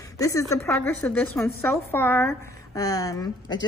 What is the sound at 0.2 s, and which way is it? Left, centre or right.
A woman's voice, centre.